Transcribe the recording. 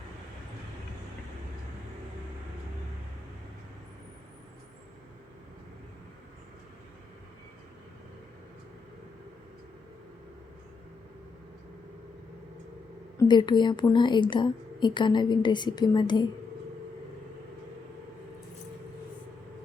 भेटूया पुन्हा एकदा एका नवीन रेसिपीमध्ये.